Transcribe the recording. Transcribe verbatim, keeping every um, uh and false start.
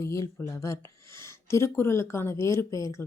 புலவர். திருக்குறளுக்கான வேறு பெயர்கள்.